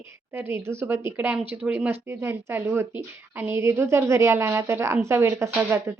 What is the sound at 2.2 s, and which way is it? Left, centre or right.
Speech, right.